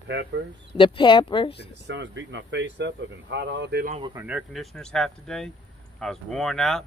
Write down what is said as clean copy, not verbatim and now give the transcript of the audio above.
Peppers. The peppers. And the sun was beating my face up. I've been hot all day long working on air conditioners half the day. I was worn out.